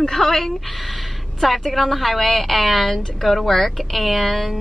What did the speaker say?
Going, so I have to get on the highway and go to work, and